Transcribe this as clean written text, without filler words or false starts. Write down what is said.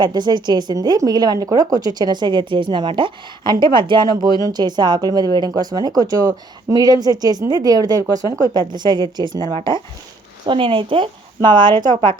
పెద్ద సైజ్ చేసింది, మిగిలినవన్నీ కూడా కొంచెం చిన్న సైజ్ అయితే చేసింది అనమాట. అంటే మధ్యాహ్నం భోజనం చేసి ఆకుల మీద వేయడం కోసమని కొంచెం మీడియం సైజ్ చేసింది, దేవుడి దగ్గర కోసమని కొంచెం పెద్ద సైజ్ అయితే చేసింది అనమాట. సో నేనైతే మా వారైతే ఒక పక్క.